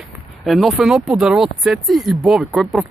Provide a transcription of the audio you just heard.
Едно в едно по дърво Цеци и Боби. Кой пръв?